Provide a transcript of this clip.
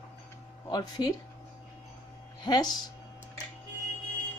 और फिर हैश।